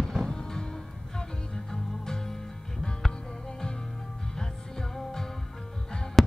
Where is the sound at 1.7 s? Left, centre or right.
Centre.